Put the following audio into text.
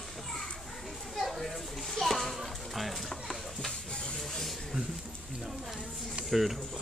Food.